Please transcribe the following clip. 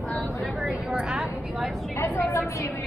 Whatever you're at, we'll be live streaming 360.